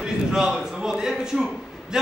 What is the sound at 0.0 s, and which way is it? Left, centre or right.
A man's voice, centre.